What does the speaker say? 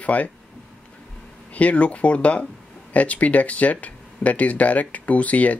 Here look for the HP DeskJet, that is direct 2CH.